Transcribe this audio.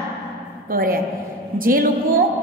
કર્યા. જે લોકો